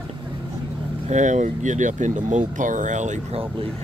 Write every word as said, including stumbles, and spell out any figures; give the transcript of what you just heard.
And we get up into Mopar Alley probably.